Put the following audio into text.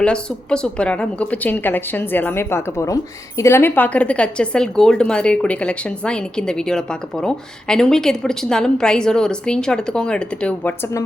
சூப்பரான முகப்பு chain collections எல்லாமே பார்க்க போகிறோம். இதெல்லாமே பார்க்குறதுக்கு HSL gold மாதிரி இருக்கக்கூடிய கலெக்ஷன்ஸ் தான் இன்றைக்கி இந்த வீடியோவில் பார்க்க போகிறோம். அண்ட் உங்களுக்கு எது பிடிச்சிருந்தாலும் ப்ரைஸோட ஒரு ஸ்க்ரீன்ஷாட் எடுத்துக்கோங்க. எடுத்துகிட்டு வாட்ஸ்அப்.